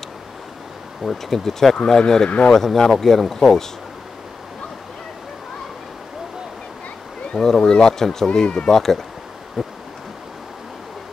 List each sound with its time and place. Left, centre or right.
1.0 s speech: centre
1.9 s speech: left
2.5 s speech: centre
7.3 s speech: centre
9.6 s a sound: centre